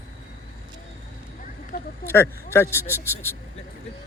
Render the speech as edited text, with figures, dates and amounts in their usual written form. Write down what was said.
Sai, sai.